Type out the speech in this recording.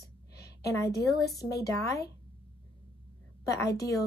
An idealist may die, but ideals